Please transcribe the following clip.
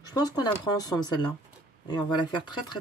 Je pense qu'on la fera ensemble, celle-là. Et on va la faire très, très,